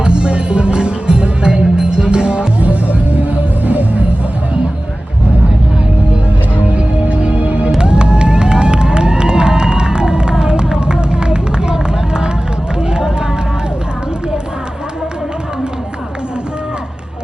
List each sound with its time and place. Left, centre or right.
0.0 s music: right
2.6 s music: right
6.7 s music: right
12.9 s run: centre